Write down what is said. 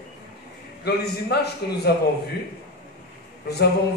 Dans les images que nous avons vues, nous avons